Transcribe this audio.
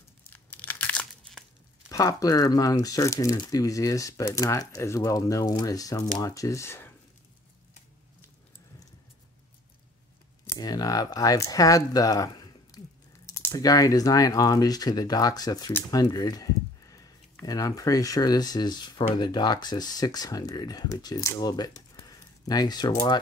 Popular among certain enthusiasts, but not as well known as some watches. And I've had the Pagani Design homage to the Doxa 300, and I'm pretty sure this is for the Doxa 600, which is a little bit nicer watch.